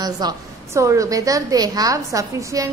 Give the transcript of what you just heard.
So whether they have sufficient.